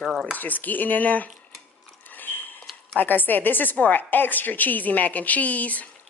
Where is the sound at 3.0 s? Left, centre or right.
Left.